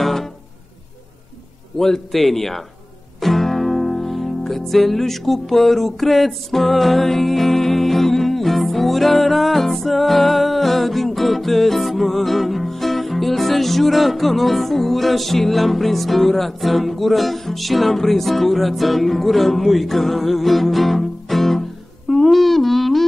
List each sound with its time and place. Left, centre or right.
0.0 s music: centre
1.8 s a man's voice: centre
3.2 s music: centre
22.1 s humming: centre